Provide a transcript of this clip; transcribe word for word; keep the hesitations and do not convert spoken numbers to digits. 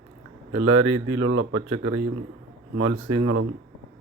എല്ലാ രീതിയിലുള്ള പച്ചക്കറിയും മത്സ്യങ്ങളും.